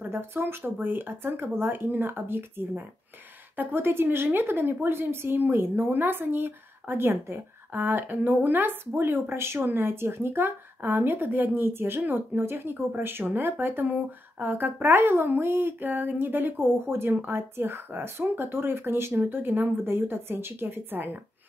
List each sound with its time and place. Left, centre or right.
0.0 s a woman's voice: right
19.2 s a woman's voice: right